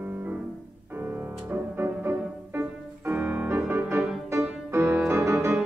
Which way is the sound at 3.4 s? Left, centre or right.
Right.